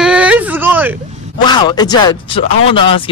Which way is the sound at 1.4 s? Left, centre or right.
Centre.